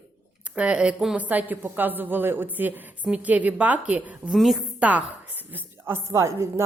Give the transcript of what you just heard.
На якому сайті показували оці сміттєві баки в містах, асфальт, на.